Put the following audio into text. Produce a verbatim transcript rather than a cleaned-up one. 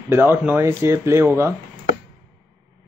Without noise ये play होगा।